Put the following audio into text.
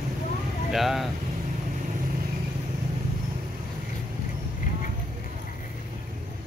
Đó.